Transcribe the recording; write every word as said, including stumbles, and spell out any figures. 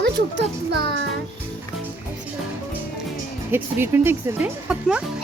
Ama çok tatlılar. Hepsi birbirinden güzel değil mi Fatma?